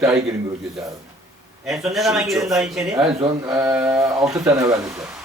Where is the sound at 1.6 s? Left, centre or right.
Centre.